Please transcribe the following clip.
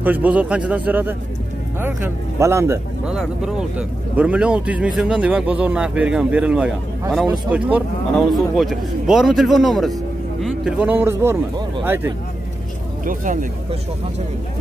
Xo'sh, bozor qanchadan so'radi? Har xil. Balandi. Balandi 1.6. 1 million 600 ming so'mdan demak bozor narx bergan, berilmagan. Mana unisi qo'chqor, mana unisi urg'ochi. Bormi telefon nomeringiz? Telefon nomeringiz bormi? Bor. Ayting. 90lik.